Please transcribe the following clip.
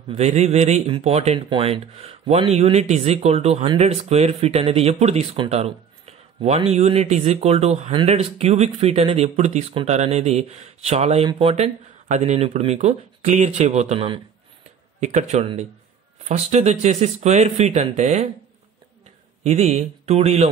Very very important point. 1 unit is equal to 100 square feet అనేది ఎప్పుడు తీసుకుంటారు, 1 unit is equal to 100 cubic feet అనేది ఎప్పుడు తీసుకుంటారు అనేది చాలా ఇంపార్టెంట్. అది నేను ఇప్పుడు మీకు క్లియర్ చేయబోతున్నాను. ఇక్కడ చూడండి, ఫస్ట్ వచ్చేసి స్క్వేర్ ఫీట్ అంటే ఇది 2Dలో.